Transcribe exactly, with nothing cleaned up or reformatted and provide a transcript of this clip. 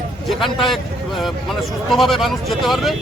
যেখানটায় আহ, মানে সুস্থভাবে মানুষ যেতে পারবে।